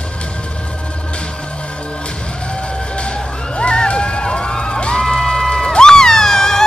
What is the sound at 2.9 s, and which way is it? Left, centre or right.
Crowd, left.